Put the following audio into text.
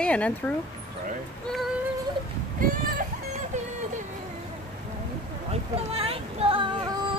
And then through. Right.